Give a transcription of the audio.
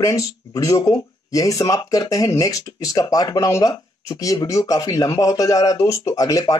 Friends, video को यही समाप्त करते हैं। नेक्स्ट इसका पार्ट बनाऊंगा, चूंकि ये वीडियो काफी लंबा होता जा रहा है दोस्त, तो अगले पार्ट।